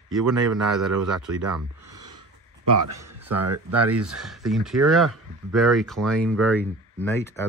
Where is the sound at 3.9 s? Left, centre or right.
Centre.